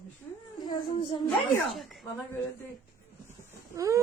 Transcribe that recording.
Birazdan üzerine Geliyor. Bana göre değil.